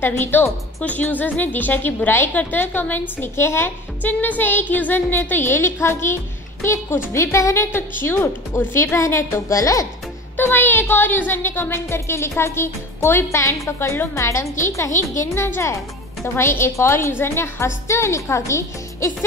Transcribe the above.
तभी तो कुछ यूजर्स ने दिशा की बुराई करते हुए कमेंट्स लिखे हैं, जिनमें से एक यूजर ने तो ये लिखा कि ये कुछ भी पहने तो क्यूट, उर्फी पहने तो गलत। तो वहीं एक और यूजर ने कमेंट करके लिखा कि कोई पैंट पकड़ लो मैडम की, कहीं गिर ना जाए। तो वहीं एक और यूजर ने हंसते हुए लिखा कि इससे